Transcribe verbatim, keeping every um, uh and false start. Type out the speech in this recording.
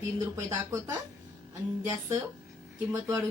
तीन रुपये दाखवतात आणि जास्त किंमत वाढून.